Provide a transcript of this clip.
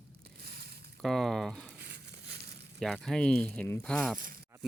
ก็ อยากให้เห็นภาพ